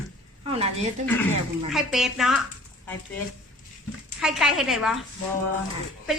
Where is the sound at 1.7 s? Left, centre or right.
Centre.